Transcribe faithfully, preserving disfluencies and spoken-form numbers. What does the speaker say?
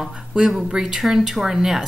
We will return to our nest.